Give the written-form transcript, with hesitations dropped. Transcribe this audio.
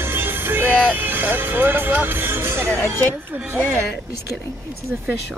We're at the Florida Welcome Center. It's legit. Just kidding. This is official.